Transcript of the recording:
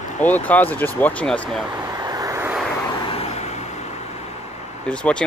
All the cars are just watching us now. They're just watching.